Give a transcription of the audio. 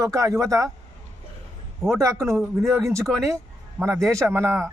ఒక్క యువత ఓటు హక్కును వినియోగించుకొని మన.